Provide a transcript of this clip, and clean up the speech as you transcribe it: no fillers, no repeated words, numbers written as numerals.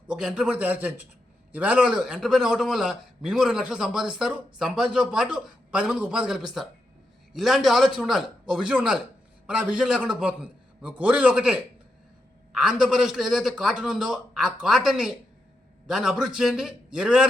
ఒక ఎంటర్ప్రైనర్ తయారు చేయించు. ఈవేళ వాళ్ళు ఎంటర్ప్రైనర్ అవడం వల్ల మినిమం 2 లక్షలు సంపాదిస్తారు. సంపాదించడం పాటు 10 మందికి ఉపాధి కల్పిస్తారు. ఇలాంటి ఆలోచన ఉండాలి, ఓ విజన్ ఉండాలి. మరి ఆ విజన్ లేకుండా పోతుంది. నువ్వు కోరేది ఒకటే, ఆంధ్రప్రదేశ్లో ఏదైతే కాటన్ ఉందో ఆ కాటన్ని దాన్ని అభివృద్ధి చేయండి. 26.